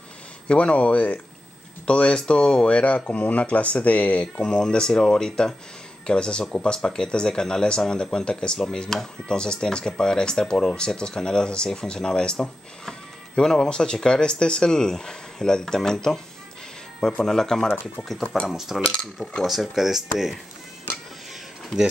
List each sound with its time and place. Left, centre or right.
0.5 s speech: left
4.4 s speech: centre
8.5 s speech: centre
18.5 s speech: centre